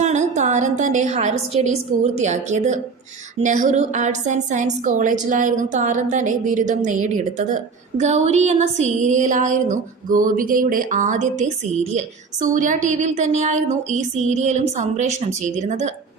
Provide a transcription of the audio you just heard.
താരം തന്റെ higher studies പൂർത്തിയാക്കിയത്. നെഹ്റു arts and science കോളേജിലായിരുന്നു താരം തന്റെ ബിരുദം നേടിയെടുത്തത്. ഗൗരി എന്ന സീരിയലായിരുന്നു ഗോപികയുടെ ആദ്യത്തെ സീരിയൽ. സൂര്യ ടിവിയിൽ തന്നെയായിരുന്നു ഈ സീരിയലും സംപ്രേഷണം ചെയ്തിരുന്നത്.